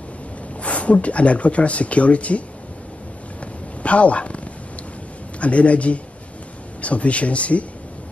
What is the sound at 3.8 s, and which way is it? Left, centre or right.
A man's voice, left.